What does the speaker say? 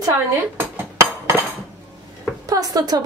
Tane pasta tabağı.